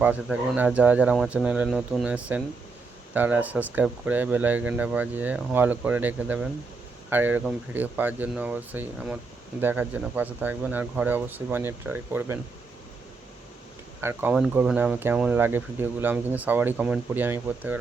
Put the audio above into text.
পাশে থাকবেন। আর যারা যারা আমার চ্যানেলে নতুন এসেছেন তারা সাবস্ক্রাইব করে বেল আইকনটা বাজিয়ে অল করে রেখে দেবেন। আর এরকম ভিডিও পাওয়ার জন্য অবশ্যই আমার দেখার জন্য পাশে থাকবেন। আর ঘরে অবশ্যই বানিয়ে ট্রাই করবেন। আর কমেন্ট করবেন আমি কেমন লাগে ভিডিওগুলো। আমি কিন্তু সবারই কমেন্ট পড়ি, আমি প্রত্যেকের।